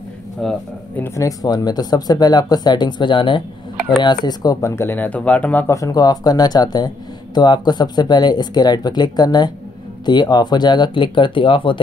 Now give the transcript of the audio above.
Infinix phone में। तो सबसे पहले आपको सेटिंग्स पे जाना है और यहाँ से इसको ओपन कर लेना है। तो वाटरमार्क ऑप्शन को ऑफ़ करना चाहते हैं तो आपको सबसे पहले इसके राइट पर क्लिक करना है, तो ये ऑफ़ हो जाएगा। क्लिक करते ऑफ होते।